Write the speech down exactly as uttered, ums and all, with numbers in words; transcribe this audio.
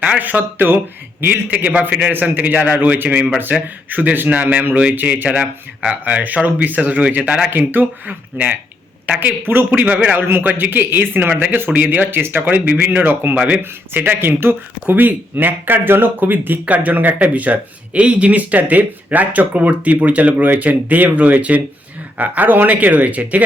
তার সত্ত্বেও গিল্ড থেকে বা ফেডারেশন থেকে যারা রয়েছে মেম্বার্সরা, সুদেষ্ণা ম্যাম রয়েছে, এছাড়া স্বরূপ বিশ্বাস রয়েছে, তারা কিন্তু তাকে পুরোপুরিভাবে রাহুল মুখার্জিকে এই সিনেমাটা থেকে সরিয়ে দেওয়ার চেষ্টা করে বিভিন্ন রকমভাবে। সেটা কিন্তু খুবই ন্যাক্কারজনক, খুবই ধিক্কারজনক একটা বিষয়। এই জিনিসটাতে রাজ চক্রবর্তী পরিচালক রয়েছেন, দেব রয়েছেন, আরও অনেকে রয়েছে, ঠিক আছে।